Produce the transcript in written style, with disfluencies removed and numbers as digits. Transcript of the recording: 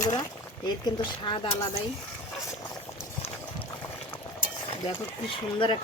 বন্ধুরা, এর কিন্তু স্বাদ আলাদাই। দেখো কি সুন্দর।